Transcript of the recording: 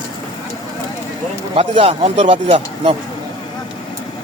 বাতিজা অন্তর বাতিজা নাও।